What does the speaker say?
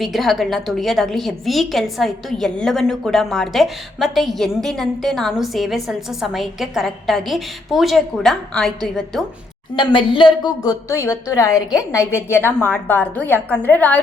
ವಿಗ್ರಹಗಳನ್ನ ತೊಳೆಯೋದಾಗಲಿ heavy ಕೆಲಸ ಇತ್ತು, ಎಲ್ಲವನ್ನು ಕೂಡ ಮಾಡಿದೆ. ಮತ್ತು ಎಂದಿನಂತೆ ನಾನು ಸೇವೆ ಸಲ್ಲಿಸೋ ಸಮಯಕ್ಕೆ ಕರೆಕ್ಟಾಗಿ ಪೂಜೆ ಕೂಡ ಆಯಿತು ಇವತ್ತು. ನಮ್ಮೆಲ್ಲರಿಗೂ ಗೊತ್ತು, ಇವತ್ತು ರಾಯರಿಗೆ ನೈವೇದ್ಯನ ಮಾಡಬಾರ್ದು. ಯಾಕಂದರೆ ರಾಯರು.